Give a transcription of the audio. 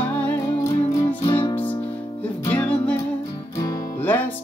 And these lips have given their last.